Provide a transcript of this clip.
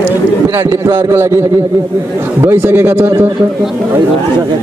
Penalty प्रहारको लागि गइसकेका छन्।